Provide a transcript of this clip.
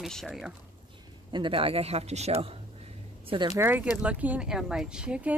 Me show you in the bag I have to show. So they're very good looking, and my chicken.